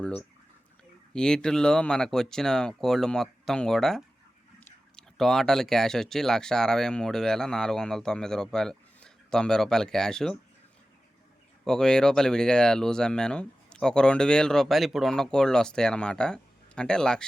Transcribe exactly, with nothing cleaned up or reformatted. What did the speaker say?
వీటిల్లో మనకు వచ్చిన కోళ్ళు మొత్తం కూడా టోటల్ క్యాష్ వచ్చి లక్ష అరవై మూడు వేల నాలుగు వందల తొమ్మిది రూపాయలు తొంభై రూపాయల క్యాషు. ఒక వెయ్యి రూపాయలు విడిగా లూజ్ అమ్మాను. ఒక రెండు వేల రూపాయలు ఇప్పుడు ఉన్న కోళ్ళు వస్తాయి అన్నమాట. అంటే లక్ష.